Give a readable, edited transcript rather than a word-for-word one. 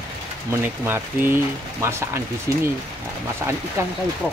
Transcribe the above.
Menikmati masakan di sini, masakan ikan Kaliprogo.